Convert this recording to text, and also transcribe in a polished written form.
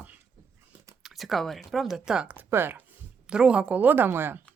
Цікава річ, правда? Так, тепер друга колода моя.